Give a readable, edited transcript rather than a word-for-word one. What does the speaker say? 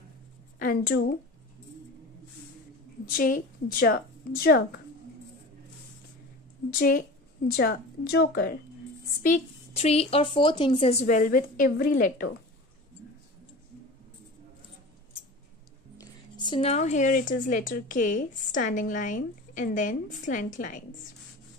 And do. J, J, jug. J, J, joker. Speak 3 or 4 things as well with every letter. So now here it is letter K, standing line and then slant lines.